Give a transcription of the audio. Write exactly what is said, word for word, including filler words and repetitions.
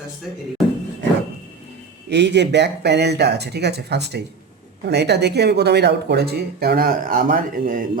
আস্তে এদিকে এই দেখো। এই যে ব্যাক প্যানেলটা আছে, ঠিক আছে, ফার্স্টেই, কারণ এটা দেখে আমি প্রথমেই ডাউট করেছি, কেননা আমার।